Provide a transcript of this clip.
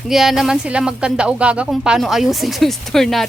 Hindi na naman sila magkanda o gaga kung paano ayusin yung store natin.